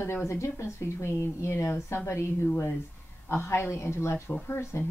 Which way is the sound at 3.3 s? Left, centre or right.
Left.